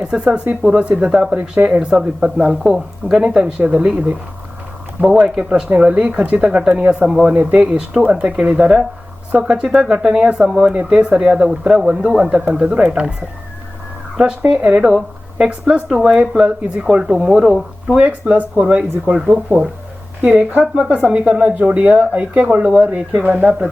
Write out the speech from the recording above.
SSLC ಪೂರ್ವ ಸಿದ್ಧತಾ ಪರೀಕ್ಷೆ 2024 ಗಣಿತ ವಿಷಯದಲ್ಲಿ ಇದೆ. ಬಹು ಆಯ್ಕೆ ಪ್ರಶ್ನೆಗಳಲ್ಲಿ ಖಚಿತ ಘಟನೆಯ ಸಂಭವನೀಯತೆ ಎಷ್ಟು ಅಂತ ಕೇಳಿದ್ದಾರೆ. ಸೊ ಖಚಿತ ಘಟನೆಯ ಸಂಭವನೀಯತೆ ಸರಿಯಾದ ಉತ್ತರ 1 ಅಂತಕ್ಕಂಥದ್ದು ರೈಟ್ ಆನ್ಸರ್. ಪ್ರಶ್ನೆ 2, x plus 2y plus is equal to 3, 2x plus 4y is equal to 4. ಈ ರೇಖಾತ್ಮಕ ಸಮೀಕರಣ ಜೋಡಿಯ ಐಕ್ಯಗೊಳ್ಳುವ ರೇಖೆಗಳನ್ನು.